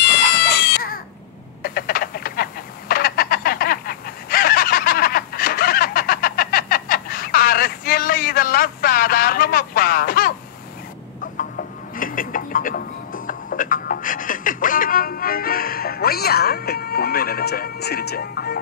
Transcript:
அரசியல்ல இதெல்லாம் சாதாரணமாப்பா. உண்மை நினைச்சேன், சிரிச்சேன்.